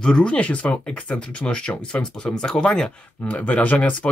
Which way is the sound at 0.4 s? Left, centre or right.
Left.